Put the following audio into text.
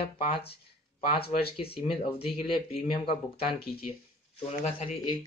5 वर्ष की सीमित अवधि के लिए प्रीमियम का भुगतान कीजिए। तो उन्होंने कहा सर एक।